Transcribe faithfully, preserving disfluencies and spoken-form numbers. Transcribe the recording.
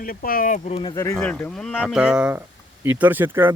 म्हणले पहा वापरून याचा रिझल्ट म्हणून आम्ही आता इतर शेतकऱ्यांना.